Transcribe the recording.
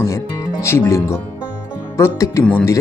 রঙের শিবলিঙ্গ। প্রত্যেকটি মন্দিরে।